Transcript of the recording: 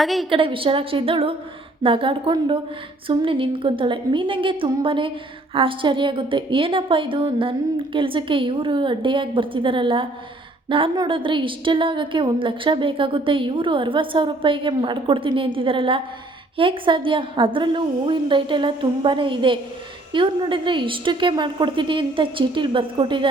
ಹಾಗೆ ಈ ಕಡೆ ವಿಶಾಲಾಕ್ಷಿ ಇದ್ದವಳು ನಗಾಡ್ಕೊಂಡು ಸುಮ್ಮನೆ ನಿಂತ್ಕೊತಾಳೆ. ಮೀನಂಗೆ ತುಂಬಾ ಆಶ್ಚರ್ಯ ಆಗುತ್ತೆ, ಏನಪ್ಪ ಇದು, ನನ್ನ ಕೆಲಸಕ್ಕೆ ಇವರು ಅಡ್ಡಿಯಾಗಿ ಬರ್ತಿದ್ದಾರಲ್ಲ, ನಾನು ನೋಡಿದ್ರೆ ಇಷ್ಟೆಲ್ಲ ಆಗೋಕ್ಕೆ 1 ಲಕ್ಷ ಬೇಕಾಗುತ್ತೆ, ಇವರು 60,000 ರೂಪಾಯಿಗೆ ಮಾಡಿಕೊಡ್ತೀನಿ ಅಂತಿದ್ದಾರಲ್ಲ, ಹೇಗೆ ಸಾಧ್ಯ? ಅದರಲ್ಲೂ ಹೂವಿನ ರೇಟೆಲ್ಲ ತುಂಬಾ ಇದೆ, ಇವ್ರು ನೋಡಿದರೆ ಇಷ್ಟಕ್ಕೆ ಮಾಡಿಕೊಡ್ತೀನಿ ಅಂತ ಚೀಟಿಲಿ ಬರ್ದ್ಕೊಟ್ಟಿದ್ದಾರೆ.